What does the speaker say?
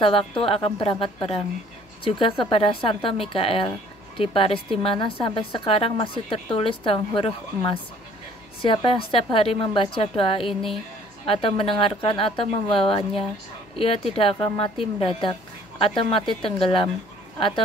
Sewaktu akan berangkat perang. Juga kepada Santo Mikael di Paris, di mana sampai sekarang masih tertulis dalam huruf emas. Siapa yang setiap hari membaca doa ini, atau mendengarkan atau membawanya, ia tidak akan mati mendadak, atau mati tenggelam, atau